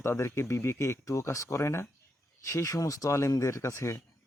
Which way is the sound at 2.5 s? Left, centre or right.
Left.